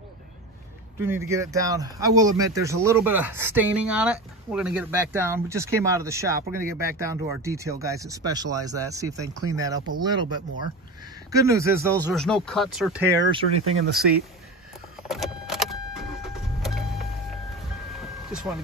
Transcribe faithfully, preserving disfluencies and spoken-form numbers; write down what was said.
Do need to get it down. I will admit there's a little bit of staining on it. We're gonna get it back down. We just came out of the shop. We're gonna get back down to our detail guys that specialize that, see if they can clean that up a little bit more. Good news is those, there's no cuts or tears or anything in the seat. Just want to